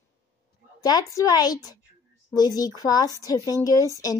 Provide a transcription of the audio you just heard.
That's right. Lizzie crossed her fingers and